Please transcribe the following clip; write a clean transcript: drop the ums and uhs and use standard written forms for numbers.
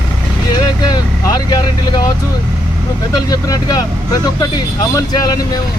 ఏదైతే 6 గ్యారంటీలు కావచ్చు, ఇప్పుడు పెద్దలు చెప్పినట్టుగా ప్రతి ఒక్కటి అమలు చేయాలని మేము.